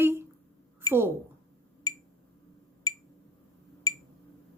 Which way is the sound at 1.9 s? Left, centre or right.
Centre.